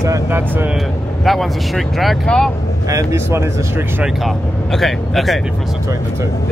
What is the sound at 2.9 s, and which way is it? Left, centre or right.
Speech, right.